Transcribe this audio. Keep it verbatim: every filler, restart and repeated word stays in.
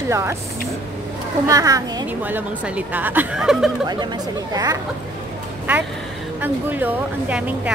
Lost. Humahangin. Hindi mo alam ang salita. Hindi mo alam ang salita. At ang gulo, ang daming tao.